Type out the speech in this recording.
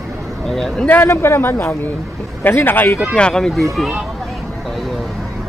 Ayan. Hindi, alam ko naman, mami. Kasi nakaikot nga kami dito. Ayun.